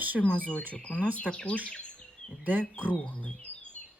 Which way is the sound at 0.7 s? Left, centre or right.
Left.